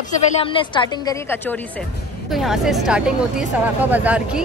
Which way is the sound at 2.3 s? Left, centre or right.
Centre.